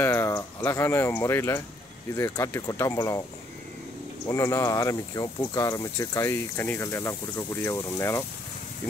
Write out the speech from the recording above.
அழகான முறையில் இது காட்டு கொட்டாம்பழம் ஒன்று ஒன்றா ஆரம்பிக்கும், பூக்க ஆரம்பித்து காய் கனிகள் எல்லாம் கொடுக்கக்கூடிய ஒரு நேரம்.